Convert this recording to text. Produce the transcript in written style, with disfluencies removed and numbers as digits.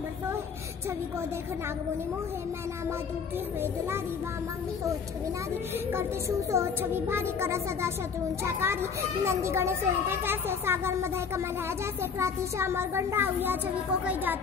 सोहे, छवि को देख नाग मुनि मोहे। मैना मातु की हुए दुलारी, वामांग सो छवि नारी, करते शू सो छवि भारी, कर सदा शत्रु शाकारी। नंदी गणेश सोहे कैसे, सागर मधय कमल है जैसे, क्रांति श्याम और गंडाऊ, या छवि को कही जाती।